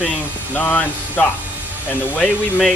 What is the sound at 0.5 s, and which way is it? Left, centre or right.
A woman's voice, left.